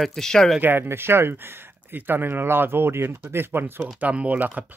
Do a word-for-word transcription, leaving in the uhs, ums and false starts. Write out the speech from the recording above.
The show, again, the show is done in a live audience, but this one's sort of done more like a